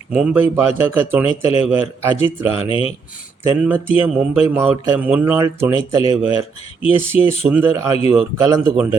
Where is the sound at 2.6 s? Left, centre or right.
Centre.